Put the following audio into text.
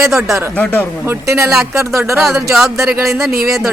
ದೊಡ್ಡವರು. ದೊಡ್ಡವರು ಮೇಡಮ್. ಹುಟ್ಟಿನಲ್ಲಿ ಅಕ್ಕರ್ ದೊಡ್ಡವರು, ಅದ್ರ ಜವಾಬ್ದಾರಿಗಳಿಂದ ನೀವೇ.